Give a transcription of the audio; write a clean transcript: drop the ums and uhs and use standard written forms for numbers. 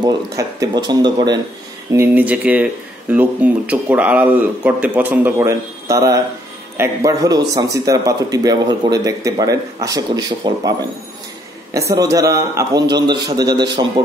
থাকতে পছন্দ করেন, নিজেকে লোক চক্ষুর আড়াল করতে পছন্দ করেন, তারা একবার হলেও সানসিতারা পাথরটি ব্যবহার করে দেখতে পারেন। আশা করি সুফল পাবেন। এছাড়াও যারা আপনজনদের সাথে যাদের সম্পর্ক